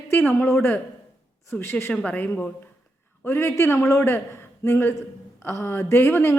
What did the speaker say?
വ്യക്തി നമ്മളോട് സുവിശേഷം പറയുമ്പോൾ, ഒരു വ്യക്തി നമ്മളോട് നിങ്ങൾ ദൈവം നിങ്ങൾ.